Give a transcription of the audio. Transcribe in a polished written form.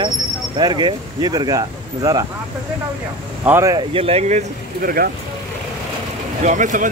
पैर के ये इधर का नज़ारा और ये लैंग्वेज इधर का जो हमें समझ।